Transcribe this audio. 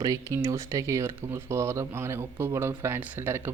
Breaking ന്യൂസിലേക്ക് ഏവർക്കും സ്വാഗതം. അങ്ങനെ ഉപ്പുമുളക് ഫാൻസ് എല്ലാവർക്കും.